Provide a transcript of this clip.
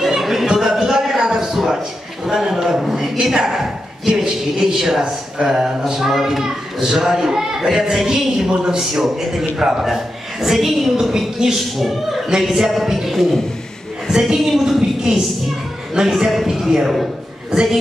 Туда не надо всувать. Туда не надо. Итак, девочки, я еще раз нашим молодым желаю. Говорят, за деньги можно все. Это неправда. За деньги можно купить книжку, но нельзя купить ум. За деньги можно купить крестик, но нельзя купить веру. За деньги.